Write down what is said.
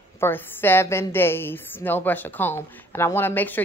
For 7 days, no brush or comb. And I want to make sure